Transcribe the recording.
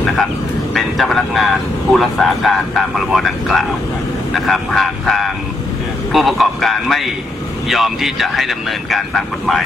นะครับเป็นเจ้าพนักงานผู้รักษาการตามพรบดังกล่าว นะครับหากทาง ผู้ประกอบการไม่ยอมที่จะให้ดำเนินการตามกฎหมาย